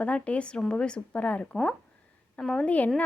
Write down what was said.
அப்போ தான் டேஸ்ட் ரொம்பவே சூப்பராக இருக்கும். நம்ம வந்து என்ன